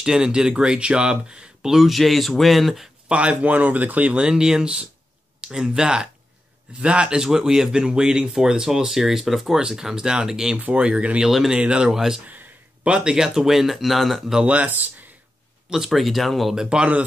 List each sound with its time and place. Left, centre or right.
0.0 s speech: centre
1.7 s speech: centre
3.1 s speech: right
4.1 s speech: right
11.2 s speech: centre
11.5 s speech: right
11.9 s speech: centre
12.8 s speech: right
13.1 s speech: centre
14.4 s speech: right
15.7 s speech: centre
16.5 s speech: right